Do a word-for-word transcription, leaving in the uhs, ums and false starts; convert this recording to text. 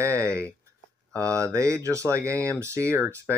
Uh, they, just like A M C, are expecting.